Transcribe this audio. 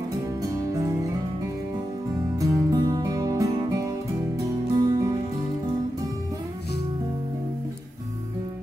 (no speech)